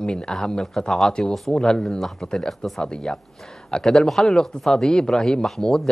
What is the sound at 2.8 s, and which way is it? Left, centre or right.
Speech, centre.